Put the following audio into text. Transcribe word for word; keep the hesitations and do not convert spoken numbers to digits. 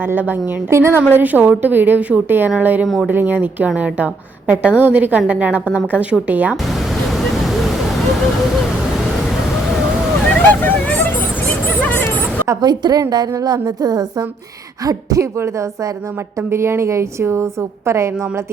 നല്ല ഭംഗിയുണ്ട്. പിന്നെ നമ്മളൊരു short video shoot ചെയ്യാനുള്ള ഒരു മൂഡിൽ ഇങ്ങനെ നിൽക്കുവാണ് കേട്ടോ. പെട്ടെന്ന് തോന്നിയൊരു കണ്ടന്റാണ്, അപ്പം നമുക്കത് ഷൂട്ട് ചെയ്യാം. അപ്പോൾ ഇത്രയേ ഉണ്ടായിരുന്നുള്ളൂ അന്നത്തെ ദിവസം. അടിപൊളി ദിവസമായിരുന്നു. മട്ടൻ ബിരിയാണി കഴിച്ചു, സൂപ്പറായിരുന്നു. നമ്മളെ.